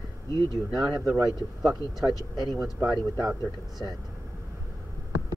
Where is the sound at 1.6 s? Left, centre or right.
Centre.